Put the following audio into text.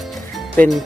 เป็น